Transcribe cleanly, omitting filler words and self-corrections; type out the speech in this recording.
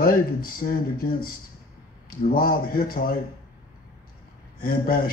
David sinned against Uriah the Hittite and Bathsheba.